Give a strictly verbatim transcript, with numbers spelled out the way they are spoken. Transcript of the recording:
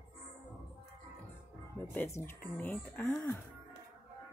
Meu pezinho de pimenta. Ah!